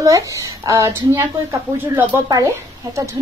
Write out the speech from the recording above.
ধুনীয়াকৈ কাপোৰযোৰ ল'ব পাৰে। এটা।